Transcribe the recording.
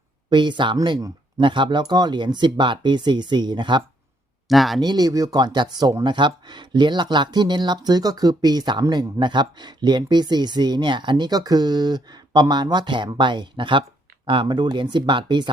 ปี 31 นะครับ แล้วก็เหรียญ10 บาทปี 44 นะครับ นะอันนี้รีวิวก่อนจัดส่งนะครับ เหรียญหลักๆที่เน้นรับซื้อก็คือปี 31 นะครับ เหรียญปี 44 เนี่ย อันนี้ก็คือประมาณว่าแถมไปนะครับมาดูเหรียญ10 บาทปี